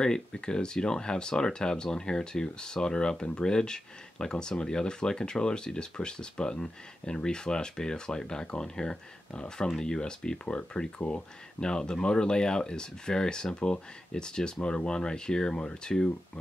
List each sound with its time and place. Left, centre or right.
0.0 s speech: centre
11.0 s speech: left
11.6 s speech: centre